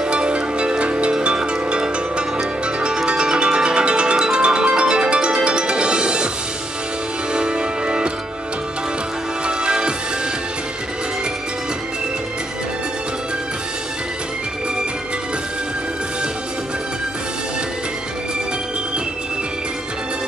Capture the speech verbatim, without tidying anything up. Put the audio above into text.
(no speech)